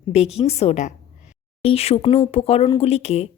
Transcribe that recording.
Baking soda. এই শুকনো উপকরণগুলিকে।